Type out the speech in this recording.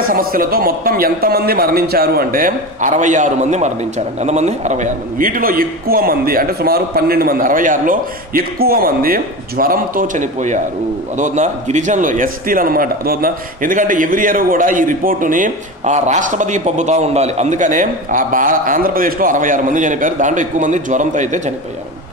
సమస్యలతో మొత్తం ఎంతమంది మరణించారు అంటే 66 మంది మరణించారండి. ఎంతమంది? 66 మంది. వీటిలో ఎక్కువ మంది అంటే సుమారు 12 మంది, 66లో ఎక్కువ మంది జ్వరంతో చనిపోయారు. అదవుతుందా? గిరిజనులు, ఎస్టీలు అనమాట. అదవుతుందా? ఎందుకంటే ఎవ్రీ ఇయర్ కూడా ఈ రిపోర్టుని ఆ రాష్ట్రపతికి పంపుతూ ఉండాలి. అందుకనే ఆంధ్రప్రదేశ్లో 66 మంది చనిపోయారు. దాంట్లో ఎక్కువ మంది జ్వరంతో అయితే చనిపోయారు.